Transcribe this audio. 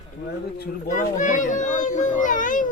ছোট বড়।